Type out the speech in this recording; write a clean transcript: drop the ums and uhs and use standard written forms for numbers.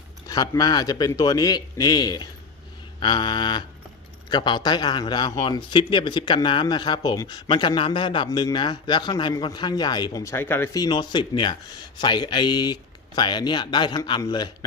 ถัดมาจะเป็นตัวนี้นี่ กระเป๋าใต้อ่างของ Dahon ซิปเนี่ยเป็นซิปกันน้ำนะครับผมมันกันน้ำได้ระดับหนึ่งนะ แล้วข้างในมันค่อนข้างใหญ่ ผมใช้ Galaxy Note 10 เนี่ย ใส่อันเนี้ยได้ทั้งอันเลย